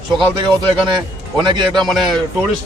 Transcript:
সকাল থেকে হয়তো এখানে অনেকে একটা মানে টুরিস্ট।